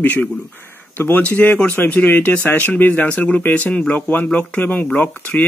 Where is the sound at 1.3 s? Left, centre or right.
Left.